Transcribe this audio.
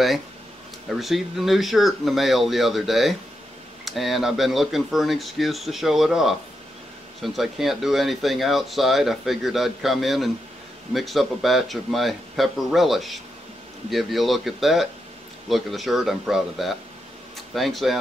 I received a new shirt in the mail the other day, and I've been looking for an excuse to show it off. Since I can't do anything outside, I figured I'd come in and mix up a batch of my pepper relish. Give you a look at that. Look at the shirt, I'm proud of that. Thanks, Anna.